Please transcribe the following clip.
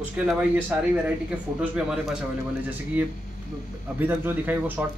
उसके अलावा ये सारी वैरायटी के फोटोज़ भी हमारे पास अवेलेबल है। जैसे कि ये अभी तक जो दिखाई वो शॉर्ट।